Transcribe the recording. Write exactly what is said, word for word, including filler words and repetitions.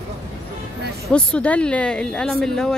بصوا ده ال- القلم اللي هو.